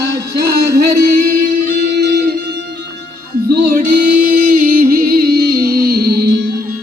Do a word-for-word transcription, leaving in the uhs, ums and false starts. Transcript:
च्या घरी जोडी.